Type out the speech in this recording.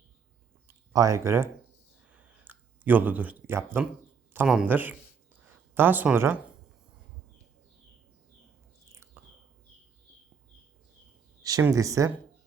A'ya göre yoludur yaptım. Tamamdır. Daha sonra şimdi ise